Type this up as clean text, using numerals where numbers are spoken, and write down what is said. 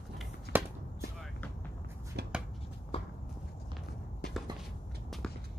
Sorry.